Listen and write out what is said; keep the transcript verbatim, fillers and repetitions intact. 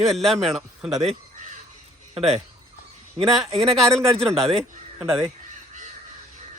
എല്ലാം വേണം. കണ്ടതേ, കണ്ടേ, ഇങ്ങനെ ഇങ്ങനെ കാര്യം കഴിച്ചിട്ടുണ്ടോ? അതേ, കണ്ടതേ.